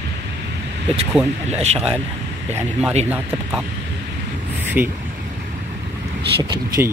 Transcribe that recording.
تكون الأشغال، يعني المارينا تبقى في شكل جيد.